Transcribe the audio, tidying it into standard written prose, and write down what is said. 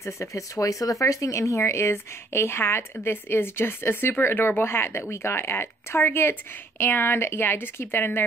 Of his toys. So the first thing in here is a hat. This is just a super adorable hat that we got at Target, and yeah, I just keep that in there.